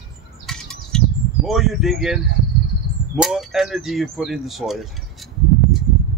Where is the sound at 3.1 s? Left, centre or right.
Centre.